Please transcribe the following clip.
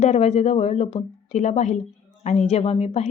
दरवाजाजवळ लपून तिला पाहिलं आणि जेव्हा मी पाहिलं.